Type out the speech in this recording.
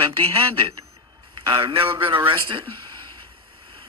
Empty-handed. I've never been arrested.